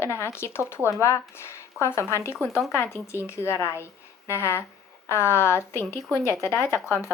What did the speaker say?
นะคะคิดทบทวนว่าความสัมพันธ์ที่คุณต้องการจริง ๆ คืออะไรนะคะ สิ่งที่คุณอยากจะได้จากความสัม